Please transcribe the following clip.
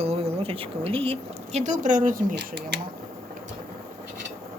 Столової ложечки олії і добре розмішуємо.